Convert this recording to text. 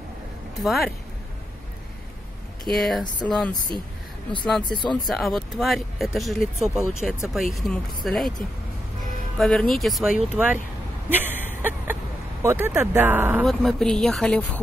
Тварь. Ке сланси. Ну, сланцы солнце, а вот тварь, это же лицо получается по-ихнему, представляете? Поверните свою тварь. Вот это да! Вот мы приехали в